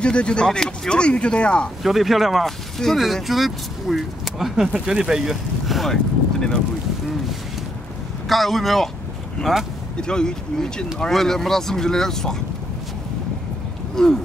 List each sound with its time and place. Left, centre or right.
0.0 s speech: centre
1.8 s speech: centre
8.3 s speech: centre
13.9 s speech: centre